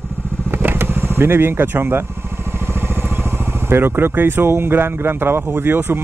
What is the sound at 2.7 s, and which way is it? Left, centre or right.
Speech, right.